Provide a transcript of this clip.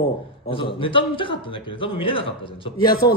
そう、ネタも見たかったんだけど、ネタも見れなかったじゃん、ちょっと。いや、そう。